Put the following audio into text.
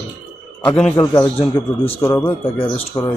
আগামীকালকে আরেকজনকে প্রডিউস করা হবে, তাকে অ্যারেস্ট করা।